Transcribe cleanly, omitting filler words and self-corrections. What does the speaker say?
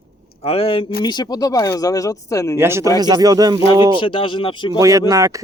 Ale mi się podobają, zależy od ceny, nie? Bo Ja się trochę jak jest zawiodłem, na wyprzedaży na przykład, bo jednak.